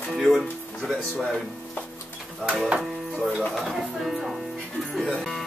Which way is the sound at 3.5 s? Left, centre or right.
Centre.